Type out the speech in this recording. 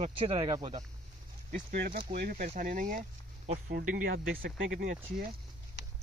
सुरक्षित रहेगा पौधा। इस पेड़ पर कोई भी परेशानी नहीं है और फ्रूटिंग भी आप देख सकते हैं कितनी अच्छी है।